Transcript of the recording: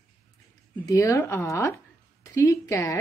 There are 3 cats.